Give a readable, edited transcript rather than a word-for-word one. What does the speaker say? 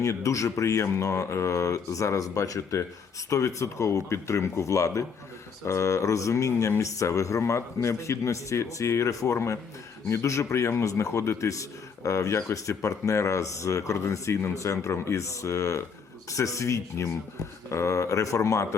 Мені дуже приємно зараз бачити 100% підтримку влади, розуміння місцевих громад необхідності цієї реформи. Мені дуже приємно знаходитись в якості партнера з координаційним центром із всесвітнім реформатором.